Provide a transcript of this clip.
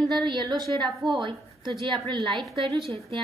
અંદર yellow shade આપવો હોય તો જે આપણે લાઇટ કર્યું છે ત્યાં.